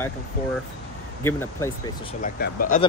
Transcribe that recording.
Back and forth, giving a play space and shit like that. But other